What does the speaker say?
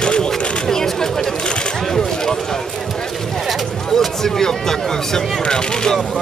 Вот себе такой всем курям.